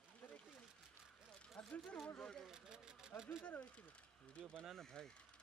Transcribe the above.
Arjun sir hold, Arjun sir एक second. Video बनाना भाई।